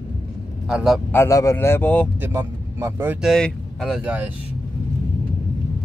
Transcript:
I love a level. Did my birthday. I love you guys.